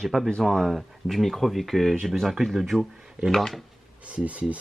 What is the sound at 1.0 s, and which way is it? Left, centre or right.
Speech, centre.